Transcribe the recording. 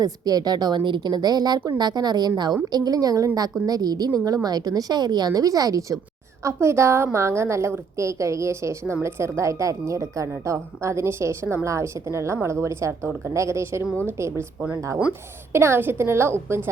Recipe ആയിട്ടാട്ടോ വന്നിരിക്കുന്നത്. എല്ലാവർക്കും ഉണ്ടാക്കാൻ അറിയുണ്ടാവും, എങ്കിലും ഞങ്ങൾ ഉണ്ടാക്കുന്ന രീതി നിങ്ങളുമായിട്ടൊന്ന് ഷെയർ ചെയ്യാമെന്ന് വിചാരിച്ചു. അപ്പോൾ ഇതാ മാങ്ങ നല്ല വൃത്തിയായി കഴുകിയ ശേഷം നമ്മൾ ചെറുതായിട്ട് അരിഞ്ഞെടുക്കുകയാണ് കേട്ടോ. അതിന് ശേഷം നമ്മൾ ആവശ്യത്തിനുള്ള മുളക് പൊടി ചേർത്ത് കൊടുക്കേണ്ടത് ഏകദേശം ഒരു 3 ടേബിൾ സ്പൂൺ ഉണ്ടാവും. പിന്നെ ആവശ്യത്തിനുള്ള ഉപ്പും.